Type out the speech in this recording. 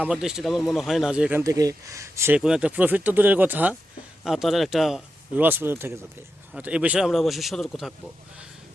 আমার দৃষ্টিতে আমার মনে হয় না যে এখান থেকে সে কোনো একটা প্রফিট তো দূরের কথা, আর তার একটা লস পর্যন্ত থেকে যাবে। আর এ বিষয়ে আমরা অবশ্যই সতর্ক থাকবো।